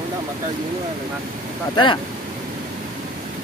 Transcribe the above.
Ata na.